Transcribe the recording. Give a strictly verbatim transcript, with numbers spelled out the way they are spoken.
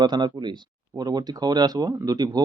থানার পুলিশ। পরবর্তী খবরে আসবো, দুটি ভুয়ো।